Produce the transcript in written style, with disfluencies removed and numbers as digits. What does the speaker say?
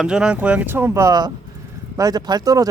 얌전한 고양이 처음 봐. 나 이제 발 떨어져.